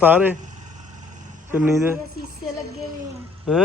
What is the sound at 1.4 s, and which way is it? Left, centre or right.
Speech, centre.